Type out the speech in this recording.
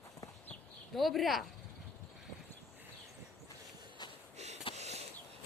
Dobra.